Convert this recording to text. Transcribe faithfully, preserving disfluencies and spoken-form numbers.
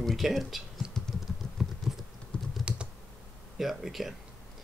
We can't. Yeah, we can.